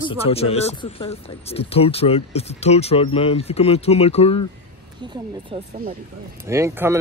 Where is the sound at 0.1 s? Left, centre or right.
Centre.